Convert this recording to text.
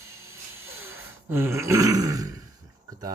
그